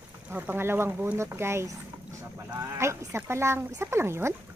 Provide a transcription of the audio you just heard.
Oh, pangalawang bunot, guys. Isa pa lang. Ay, isa pa lang. Isa pa lang yun?